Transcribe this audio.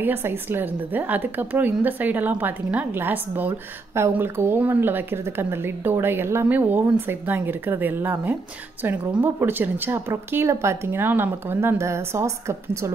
சைஸில் இருந்தது. அதுக்கப்புறம் இந்த சைடெல்லாம் பார்த்தீங்கன்னா கிளாஸ் பவுல், உங்களுக்கு ஓவனில் வைக்கிறதுக்கு அந்த லிட்டோட எல்லாமே ஓவன் சைப் தான் இங்கே இருக்கிறது எல்லாமே. ஸோ எனக்கு ரொம்ப பிடிச்சிருந்துச்சி. அப்புறம் கீழே பார்த்தீங்கன்னா நமக்கு வந்து அந்த சாஸ் கப்புன்னு சொல்லுவாங்க.